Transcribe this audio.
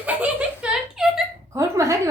Korkuyorum. Korkma, hadi.